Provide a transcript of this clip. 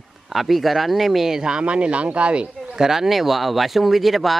අපි කරන්නේ මේ සාමාන්‍ය ලංකාවේ කරන්නේ වසුම් විදිහට.